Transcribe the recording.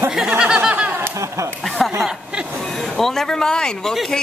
Well, never mind. Well, Kate.